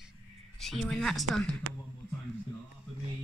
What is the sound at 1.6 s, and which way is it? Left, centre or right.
Speech, right.